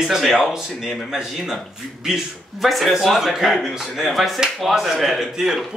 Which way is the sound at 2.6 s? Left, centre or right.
Centre.